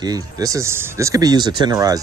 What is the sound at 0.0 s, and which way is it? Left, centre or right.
Speech, centre.